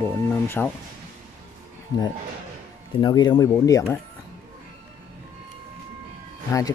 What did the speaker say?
4, 5, 6. Đấy. Thì nó ghi được 14 điểm đấy. Hai chiếc.